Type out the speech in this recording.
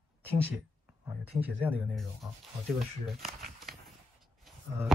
听写啊，有听写这样的一个内容啊。好，这个是。